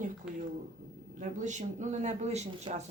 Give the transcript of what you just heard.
Найближчим, ну не найближчим часом.